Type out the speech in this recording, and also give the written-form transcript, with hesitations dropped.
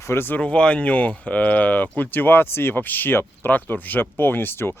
Фрезеруванню, культивації. Вообще трактор вже повністю.